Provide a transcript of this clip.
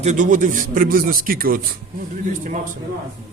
Ти доводив приблизно скільки от? Ну, 2200 максимум.